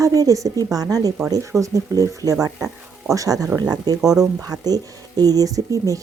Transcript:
এভাবে রেসিপি বানালে পরে সজনে ফুলের ফ্লেভারটা অসাধারণ লাগবে। গরম ভাতে এই রেসিপি মেখে।